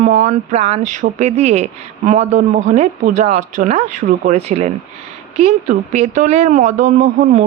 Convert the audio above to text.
মন প্রাণ সঁপে দিয়ে মদনমোহনের পূজা অর্চনা শুরু করেছিলেন। কিন্তু পেতলের মদনমোহন।